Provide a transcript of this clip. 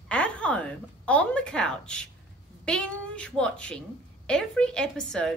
At home, on the couch, binge watching every episode.